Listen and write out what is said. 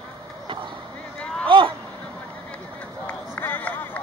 Oh!